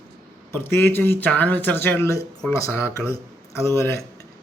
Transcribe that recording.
പ്രത്യേകിച്ച് ഈ ചാനൽ ചർച്ചകളിൽ ഉള്ള സഖാക്കൾ, അതുപോലെ.